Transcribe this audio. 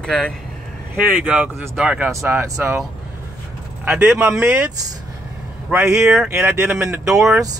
Okay, here you go, because it's dark outside. So I did my mids right here, and I did them in the doors.